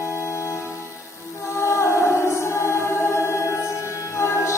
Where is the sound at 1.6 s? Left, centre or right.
Left.